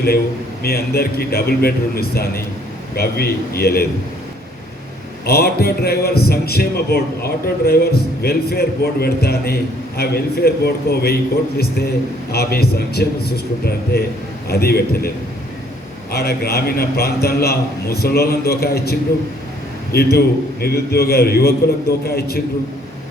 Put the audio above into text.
లేవు, మీ అందరికీ double bedroom ఇస్తా అని గవి ఇయ్యలేదు. ఆటో డ్రైవర్ సంక్షేమ board, auto drivers welfare board పెడతా అని ఆ వెల్ఫేర్ బోర్డుకు 1000 కోట్లు ఇస్తే ఆ మీ సంక్షేమం చూసుకుంటా అంటే అది పెట్టలేదు. ఆడ గ్రామీణ ప్రాంతంలో ముసలోళ్ళని దోకా ఇచ్చిండ్రు, ఇటు నిరుద్యోగ యువకులకు దోకా ఇచ్చిండ్రు.